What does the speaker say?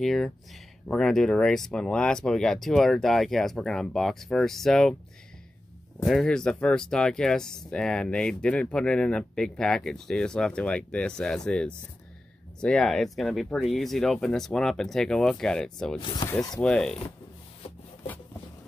Here. We're going to do the race one last, but we got two other diecasts we're going to unbox first. So here's the first diecast, and they didn't put it in a big package. They just left it like this as is. So yeah, it's going to be pretty easy to open this one up and take a look at it. So it's just this way.